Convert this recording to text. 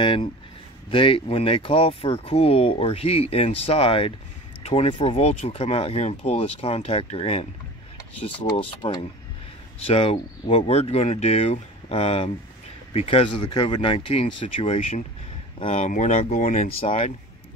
And when they call for cool or heat inside, 24 volts will come out here and pull this contactor in. It's just a little spring. So what we're going to do, because of the COVID-19 situation, we're not going inside.